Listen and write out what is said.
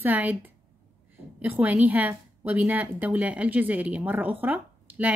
تساعد إخوانها وبناء الدولة الجزائرية. مرة أخرى.